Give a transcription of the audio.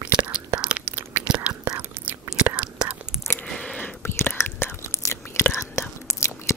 Miranda, Miranda, Miranda, Miranda, Miranda.